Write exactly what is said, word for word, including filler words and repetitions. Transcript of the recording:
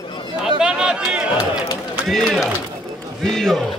Απέναντι! Τρία, δύο.